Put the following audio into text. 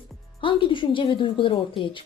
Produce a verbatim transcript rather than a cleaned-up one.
Hangi düşünce ve duygular ortaya çıkar?